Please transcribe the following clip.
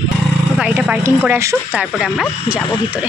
তো গাড়িটা পার্কিং করে আসুক, তারপরে আমরা যাব ভিতরে।